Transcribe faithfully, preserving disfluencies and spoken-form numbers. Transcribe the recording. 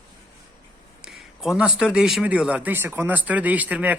Kondansatör değişimi diyorlardı. İşte kondansatörü değiştirmeye.